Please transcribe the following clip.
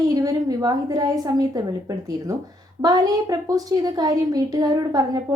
ഇരുവരും വിവാഹിതരായ സമയത്ത് വെളിപ്പെടുത്തിയിരുന്നു. ബാലയെ പ്രപ്പോസ് ചെയ്ത കാര്യം വീട്ടുകാരോട് പറഞ്ഞപ്പോൾ.